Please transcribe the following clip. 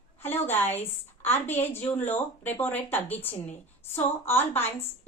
Hello guys, RBI జూన్లో repo rate తగ్గించింది. So all banks